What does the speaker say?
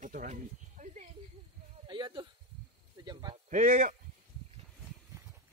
Kotoran. Ayo tuh. Udah jam 4. Ayo, ayo.